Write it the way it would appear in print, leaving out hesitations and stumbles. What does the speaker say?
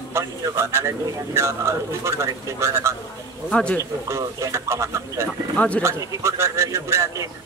मैले यो घटनालाई चाहिँ यहाँनिर रिपोर्ट गरेको थिएँ गोर्खा हजुर। को chain of command अनुसार। हजुर। अनि रिपोर्ट गरेर यो कुरा चाहिँ।